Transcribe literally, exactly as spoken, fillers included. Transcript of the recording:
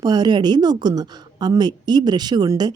പരിപാടിയും നോക്കുന്നു. അമ്മ ഈ ബ്രഷ് കൊണ്ട്.